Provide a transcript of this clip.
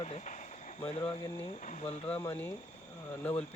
आहे. महेंद्र वाघ यांनी बलराम आणि नवल.